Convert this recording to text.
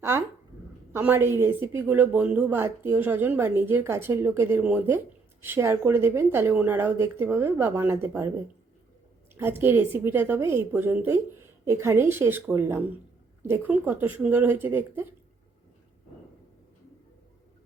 আর আমার এই রেসিপিগুলো বন্ধু বা আত্মীয় স্বজন বা নিজের কাছের লোকেদের মধ্যে শেয়ার করে দেবেন, তাহলে ওনারাও দেখতে পাবে বা বানাতে পারবে। আজকে রেসিপিটা তবে এই পর্যন্তই, এখানেই শেষ করলাম। দেখুন কত সুন্দর হয়েছে দেখতে।